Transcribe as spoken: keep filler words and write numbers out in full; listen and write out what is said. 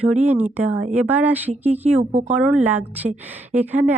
ঝরিয়ে নিতে হয়। এবার আসি কী কী উপকরণ লাগছে। এখানে।